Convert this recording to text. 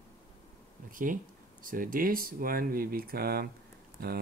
Okay, so this one will become